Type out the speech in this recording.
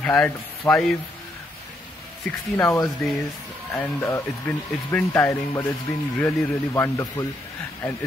Had 5 16 hours days, and it's been tiring, but it's been really, really wonderful, and.